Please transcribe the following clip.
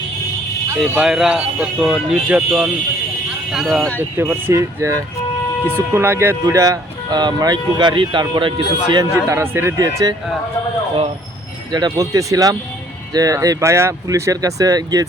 এই ভাইরা কত নির্যাতন আমরা দেখতে পাচ্ছি যে কিছুক্ষণ আগে দুটা মাইক্রো গাড়ি, তারপরে কিছু সিএনজি তারা ছেড়ে দিয়েছে। তো যেটা বলতেছিলাম যে এই ভাইয়া পুলিশের কাছে গিয়ে।